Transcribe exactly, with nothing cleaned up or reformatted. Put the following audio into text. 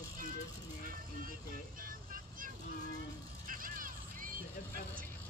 Do this and that and get that. Um, the F